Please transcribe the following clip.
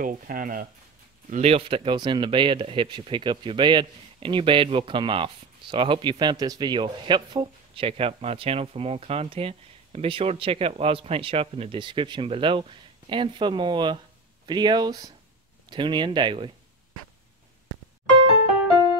Kind of lift that goes in the bed that helps you pick up your bed, and your bed will come off. So I hope you found this video helpful. Check out my channel for more content, and be sure to check out Rob's Paint Shop in the description below. And for more videos, tune in daily.